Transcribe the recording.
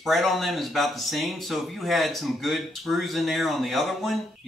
Spread on them is about the same, so if you had some good screws in there on the other one,